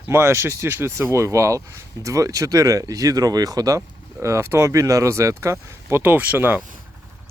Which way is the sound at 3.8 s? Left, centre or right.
Right.